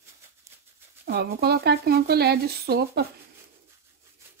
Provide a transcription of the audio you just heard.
Ó, vou colocar aqui uma colher de sopa.